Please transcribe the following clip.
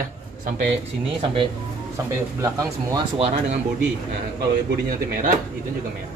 Sampai sini, sampai belakang semua suara dengan body. Nah, kalau bodinya nanti merah, itu juga merah.